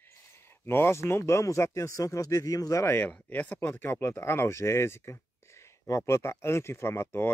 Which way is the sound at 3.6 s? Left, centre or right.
Left.